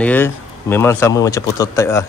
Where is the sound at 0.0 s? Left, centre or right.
Centre.